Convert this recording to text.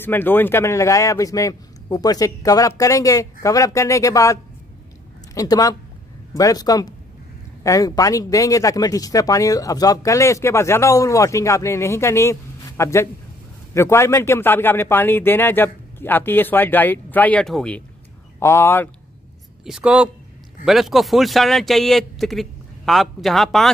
इसमें 2 इंच का मैंने लगाया। अब इसमें ऊपर से कवर अप करेंगे। कवर अप करने के बाद इन तमाम बल्ब्स को हम पानी देंगे ताकि मिट्टी अच्छी तरह पानी अब्जॉर्ब कर ले। इसके बाद ज़्यादा ओवर वाटरिंग आपने नहीं करनी। अब जब रिक्वायरमेंट के मुताबिक आपने पानी देना है जब आपकी ये soil dry out होगी। और इसको बल्ब्स को फुल सनलाइट चाहिए। तकरीबन आप जहाँ 5